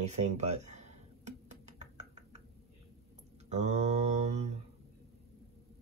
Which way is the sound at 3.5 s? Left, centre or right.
Right.